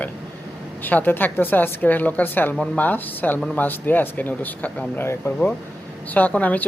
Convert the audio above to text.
সাথে থাকতেছে আজকের লোকাল স্যালমন মাছ। স্যালমন মাছ দিয়ে আজকে নুডলস আমরা করবো। সো এখন আমি।